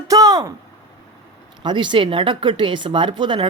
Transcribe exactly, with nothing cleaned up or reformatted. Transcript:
அதிசயம் நடக்கட்டும் இயேசுப்பா, அற்புதம்.